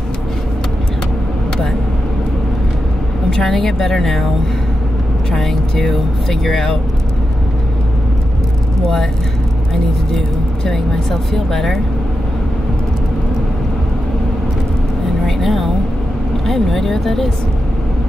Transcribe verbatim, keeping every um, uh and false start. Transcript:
But I'm trying to get better now, trying to figure out what I need to do to make myself feel better. And right now, I have no idea what that is.